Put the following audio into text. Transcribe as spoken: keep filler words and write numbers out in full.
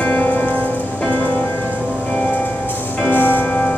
(no speech)